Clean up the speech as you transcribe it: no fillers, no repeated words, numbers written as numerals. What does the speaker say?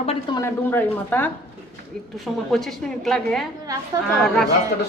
বাড়ি তো মানে ডুমরাই মাথা, একটু সময় 25 মিনিট লাগে। আর রাস্তাটা।